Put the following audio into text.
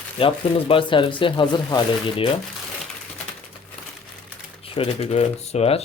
Yaptığımız bar servisi hazır hale geliyor. Şöyle bir görüntüsü var.